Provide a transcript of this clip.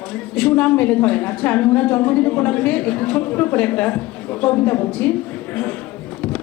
সুনাম মেলে ধরেন। আচ্ছা, আমি ওনার জন্মদিন উপলক্ষে একটু ছোট্ট করে একটা কবিতা বলছি।